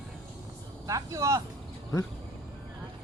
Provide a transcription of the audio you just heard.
หนักอยู่อ่ะ ฮะ